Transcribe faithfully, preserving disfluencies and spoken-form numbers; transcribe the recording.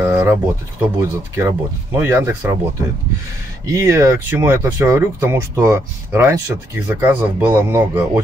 Работать, кто будет за такие работать. Но Яндекс работает. И к чему я это все говорю? К тому, что раньше таких заказов было много.